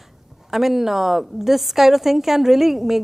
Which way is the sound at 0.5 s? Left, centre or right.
Centre.